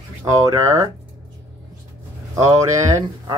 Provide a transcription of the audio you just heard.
Odor. Odin. All